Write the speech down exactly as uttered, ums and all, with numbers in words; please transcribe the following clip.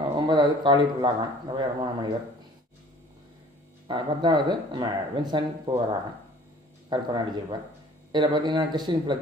ஒன்பதாவது காளி புல்லாகான், ரொம்ப உயரமான மனிதர். பத்தாவது நம்ம வின்சென்ட் பூவராகன், கற்பனை நடிச்சிருப்பார். இதில் பார்த்தீங்கன்னா கிறிஸ்டின்.